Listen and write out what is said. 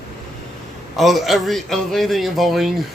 I love anything involving